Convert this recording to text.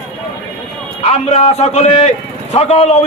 আমরা সকলে সকল।